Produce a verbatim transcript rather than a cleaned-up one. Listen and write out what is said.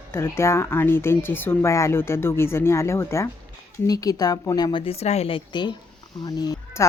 तर त्या आणि त्यांची सूनबाई आल्या होत्या, दोघीजणी आल्या होत्या. निकिता पुण्यामध्येच राहायला आहेत ते आणि.